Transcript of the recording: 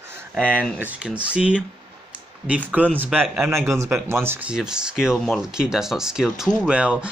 And as you can see, the Gernsback M9 Gernsback 160th scale model kit does not scale too well.